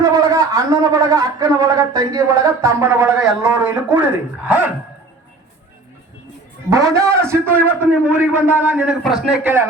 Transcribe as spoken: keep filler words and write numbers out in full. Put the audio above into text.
ಬಳಗ, ಅಣ್ಣನ ಬಳಗ, ಅಕ್ಕನ ಬಳಗ, ತಂಗಿ ಬಳಗ, ತಮ್ಮನ ಬಳಗ ಎಲ್ಲರೂ ಇಲ್ಲಿ ಕೂಡಿರಿ. ಬೋಧಾರ ಸಿದ್ದು ಇವತ್ತು ನಿಮ್ಮ ಊರಿಗೆ ಬಂದಾಗ ನಿನಗೆ ಪ್ರಶ್ನೆ ಕೇಳ.